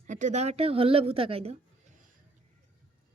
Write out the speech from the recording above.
একটা দাও, একটা হল্লা ভূতা কাই দাও।